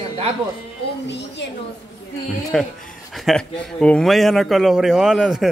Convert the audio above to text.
Humíllenos. Sí. Humíllenos con los frijoles.